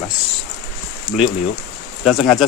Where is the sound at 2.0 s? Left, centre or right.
Centre.